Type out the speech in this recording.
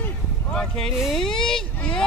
Come on, Katie. Yeah.